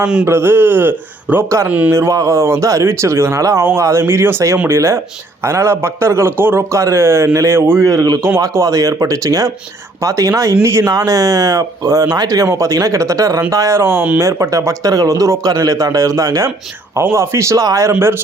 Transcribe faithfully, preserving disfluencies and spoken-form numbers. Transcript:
ன்றது ரோப்கார் நிர்வாகம் வந்து அறிவிச்சிருக்கிறதுனால அவங்க அதை மீறியும் செய்ய முடியல. அதனால் பக்தர்களுக்கும் ரோப்கார் நிலைய ஊழியர்களுக்கும் வாக்குவாதம் ஏற்பட்டுச்சுங்க. பார்த்தீங்கன்னா இன்றைக்கி நான் ஞாயிற்றுக்கிழமை பார்த்தீங்கன்னா கிட்டத்தட்ட ரெண்டாயிரம் மேற்பட்ட பக்தர்கள் வந்து ரோப்கார் நிலையத்தாண்ட இருந்தாங்க. அவங்க அஃபிஷியலாக ஆயிரம் பேர்.